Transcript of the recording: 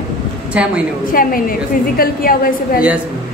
6 महीने हो गए। 6 महीने। फिजिकल किया होगा इससे पहले? Yes.